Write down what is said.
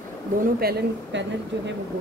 दोनों पैनल जो है वो।